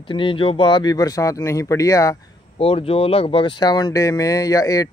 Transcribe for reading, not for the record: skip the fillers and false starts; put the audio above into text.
इतनी जो अभी बरसात नहीं पड़ी है और जो लगभग 7 डे में या 8।